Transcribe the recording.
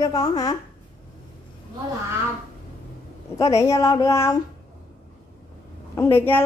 Cho con hả? Nó làm. Có điện Zalo được không? Không được Zalo.